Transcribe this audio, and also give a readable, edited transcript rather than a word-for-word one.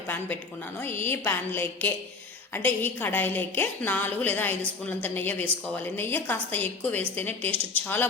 Pan పెట్టుకున్నాను. ఈ ప్యాన్లేకే అంటే ఈ కడాయిలేకే 4 లేదా 5 స్పూన్లంత నెయ్యి వేసుకోవాలి. నెయ్యి కాస్త ఎక్కువ వేస్తేనే టేస్ట్ చాలా.